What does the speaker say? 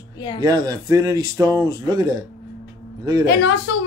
Yeah. Yeah, the Infinity Stones. Look at that. Look at that. And also,